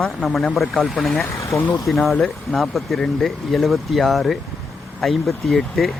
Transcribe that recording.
நம்ம நம்பருக்கு கால் பண்ணுங்கள். 94 42 76 58.